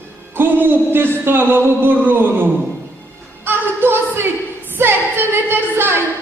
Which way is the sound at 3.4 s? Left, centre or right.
Right.